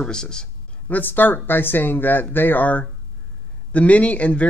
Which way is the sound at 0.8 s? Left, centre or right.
Left.